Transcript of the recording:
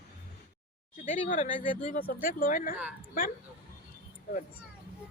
দেরি করে নাই যে 2 বছর দেখলো হয় না বান। এবার দিছে।